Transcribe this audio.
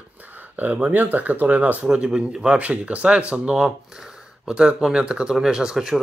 моментах, которые нас вроде бы вообще не касаются, но вот этот момент, о котором я сейчас хочу